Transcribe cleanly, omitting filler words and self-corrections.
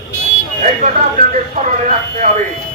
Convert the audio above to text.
এই কথা আপনাদের স্মরণে রাখতে হবে।